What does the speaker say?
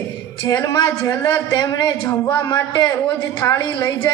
જેલમાં જેલર તેમને જમવા માટે રોજ થાળી લઈ જાય.